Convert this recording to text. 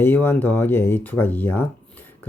A1 더하기 A2가 2야.